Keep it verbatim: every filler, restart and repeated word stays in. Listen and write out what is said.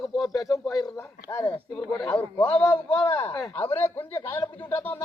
போ பேசாம போயிடுறதா? யாரு? இவர் கூட. அவர் கோவாவுக்கு போவ, அவரே கொஞ்சம் கையில பிடிச்சி விட்டா தான்.